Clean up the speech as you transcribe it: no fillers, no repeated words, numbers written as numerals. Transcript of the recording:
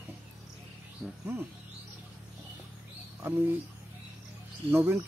আমি নবীন।